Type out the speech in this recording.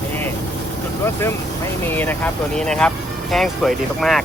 นี่จุดรั่วซึมไม่มีนะครับตัวนี้นะครับแห้งสวยดีมากๆ